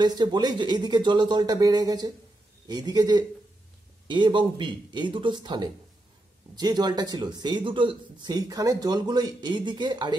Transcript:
এসছে বলেই যে এইদিকে জলতলটা বেড়ে গেছে। এইদিকে যে এ এবং বি এই দুটো স্থানে যে জলটা ছিল সেইখানের জলগুলোই এই দিকে আর।